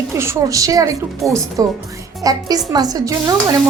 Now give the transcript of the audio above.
একটু সর্ষে আর একটু পোস্ত। এক পিস মাছের জন্য মানে।